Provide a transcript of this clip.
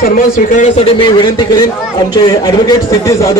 सन्मान स्वीकारण्यासाठी मी विनंती करेन आमचे ॲडव्होकेट सिद्धी जाधव.